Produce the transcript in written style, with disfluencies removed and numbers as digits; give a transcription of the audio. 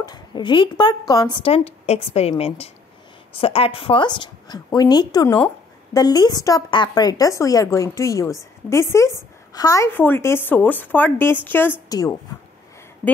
Rydberg constant experiment. So at first we need to know the list of apparatus we are going to use. This is high voltage source for discharge tube.